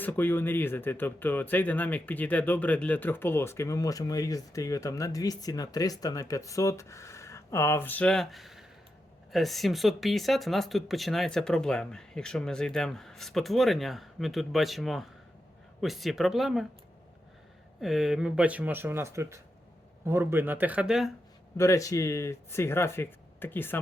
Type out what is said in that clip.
Високо його не різати. Тобто цей динамік підійде добре для трьохполоски. Ми можемо різати його там на 200, на 300, на 500, а вже з 750 у нас тут починаються проблеми. Якщо ми зайдемо в спотворення, ми тут бачимо ось ці проблеми. Ми бачимо, що у нас тут горби на ТХД. До речі, цей графік такий самий.